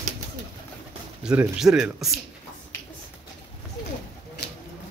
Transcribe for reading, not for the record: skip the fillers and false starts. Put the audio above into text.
جري جري على.